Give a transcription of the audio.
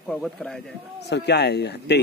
अवगत कराया जाएगा। सर क्या है ये हत्या?